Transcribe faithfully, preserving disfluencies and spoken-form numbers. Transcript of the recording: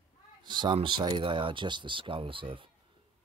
Some say they are just the skulls of